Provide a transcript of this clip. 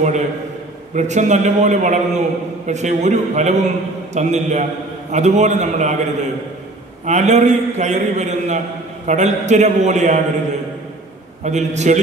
പോലെ വൃക്ഷം നല്ലപോലെ വളർന്നു, പക്ഷേ ഒരു ഫലവും തന്നില്ല. അതുപോലെ നമ്മളാകരുത്. അലറി കയറി വരുന്ന കടൽത്തിര പോലെയാകരുത്. അതിൽ ചെളി.